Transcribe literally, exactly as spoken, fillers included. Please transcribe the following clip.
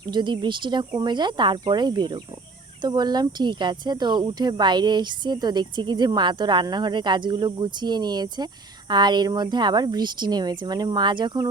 যদি বৃষ্টিটা কমে যায় তারপরেই বেরোবো। তো বললাম ঠিক আছে। তো উঠে বাইরে এসেছি, তো দেখছি কি যে মা তো রান্নাঘরের কাজগুলো গুছিয়ে নিয়েছে, আর এর মধ্যে আবার বৃষ্টি নেমেছে। মানে মা যখন